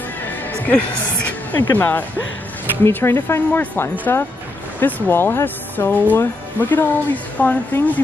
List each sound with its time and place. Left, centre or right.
0.5 s a woman's voice: centre